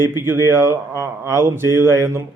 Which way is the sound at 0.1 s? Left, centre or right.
Right.